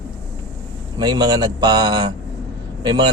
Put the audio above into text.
May mga